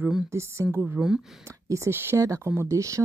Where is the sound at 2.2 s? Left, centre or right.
Right.